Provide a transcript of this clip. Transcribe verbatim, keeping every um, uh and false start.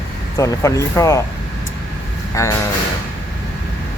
ส่วนคนนี้ก็ อ่า